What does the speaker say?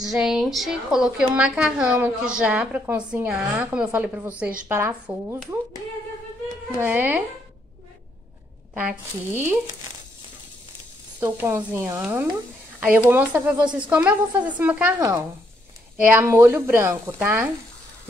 Gente, coloquei o macarrão aqui já pra cozinhar, como eu falei pra vocês, de parafuso, né? Tá aqui. Estou cozinhando. Aí eu vou mostrar pra vocês como eu vou fazer esse macarrão. É a molho branco, tá?